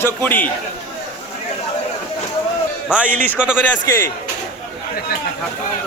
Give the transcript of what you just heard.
120। ভাই, ইলিশ কত করে আজকে?